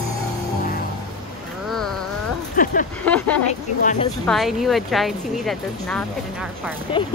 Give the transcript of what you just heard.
Make you want to find you a giant TV that does not fit in our apartment.